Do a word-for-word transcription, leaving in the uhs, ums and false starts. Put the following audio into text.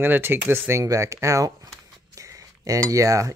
I'm gonna take this thing back out. And yeah,